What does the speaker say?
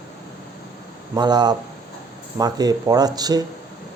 মালা মাকে পরাচ্ছে।